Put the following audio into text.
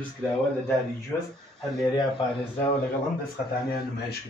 دروست کراوە لە داری گوێز، هەر لێرەیا پارێزراوە لەگەڵ ئەم دەستخەتانەیان نمایش.